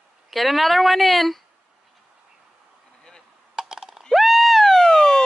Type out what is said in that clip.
Get another one in. Woo!